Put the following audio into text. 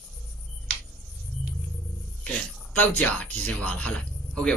ကဲသောကြာဒီဇင်ဘာလားဟာလားဟုတ်ကဲ့။